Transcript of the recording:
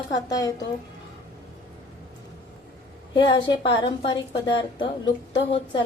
खाता येतो. हे असे पारंपरिक पदार्थ लुप्त होत चालले.